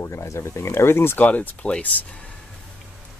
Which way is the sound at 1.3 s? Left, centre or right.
Left.